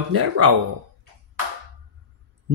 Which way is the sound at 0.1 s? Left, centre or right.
Right.